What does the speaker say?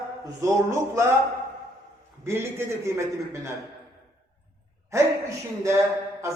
Zorlukla birliktedir kıymetli müminler. Her işinde.